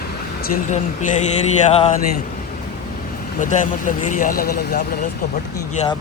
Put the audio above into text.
Children play area અને બધા મતલબ એરિયા અલગ અલગ છે. આપણે રસ્તો ભટકી ગયા.